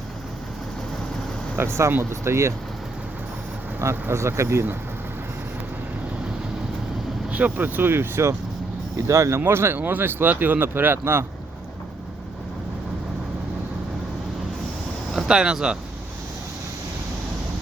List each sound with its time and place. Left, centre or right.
1.5 s speech: right
4.1 s speech: right
7.3 s speech: right
9.0 s speech: right
15.1 s speech: centre